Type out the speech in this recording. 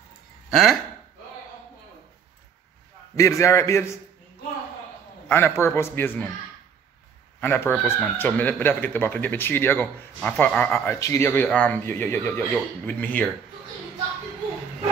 Huh? Babes, you alright, babes? On a purpose, babes, man. On a purpose, man. Chum, me have to get the back and get me 3 days ago. And 3 days ago, you with me here.